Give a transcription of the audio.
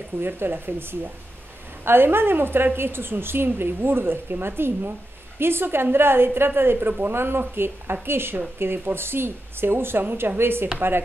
Descubierto la felicidad. Además de mostrar que esto es un simple y burdo esquematismo, pienso que Andrade trata de proponernos que aquello que de por sí se usa muchas veces para